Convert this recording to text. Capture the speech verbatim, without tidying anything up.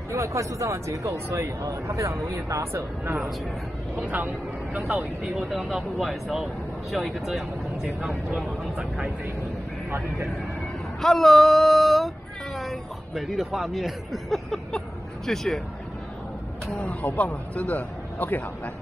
因为快速帐的结构，所以呃它非常容易搭设。那通常刚到营地或刚到户外的时候，需要一个遮阳的空间，那我们就会马上展开这一个 party tent。 Hello，嗨，美丽的画面，谢谢。啊，好棒啊，真的。OK，好，来。